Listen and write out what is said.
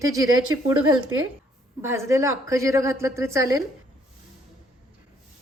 इथे जिऱ्याची पूड घालते. भाजलेलं अख्खं जिरं घातलं तरी चालेल.